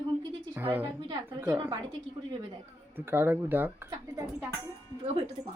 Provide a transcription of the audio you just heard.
হুমকি দিচ্ছিস? কারে ডাকবি ডাক, তাহলে তুই আমার বাড়িতে কি করিস ভেবে দেখ। তুই কার ডাকবি ডাক। কারে ডাকবি ডাক না, এটাতে।